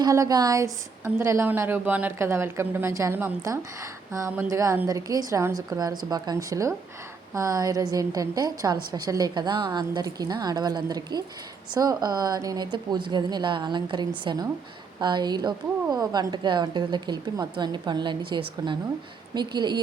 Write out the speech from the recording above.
Hello guys, అందరు ఎలా ఉన్నారు? బాగున్నారు కదా? Welcome to my channel Mamata. ముందుగా అందరికీ శ్రావణ శుక్రవారం శుభాకాంక్షలు. ఈరోజు ఏంటంటే చాలా స్పెషల్ డే కదా అందరికీ, ఆడవాళ్ళందరికీ. సో నేనైతే పూజ గదిని ఇలా అలంకరించాను. ఈలోపు వంటగదిలోకి వెళ్ళి మొత్తం అన్ని పనులన్నీ చేసుకున్నాను. మీకు.